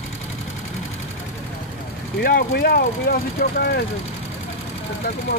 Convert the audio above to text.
Cuidado, cuidado, cuidado si choca eso. Está como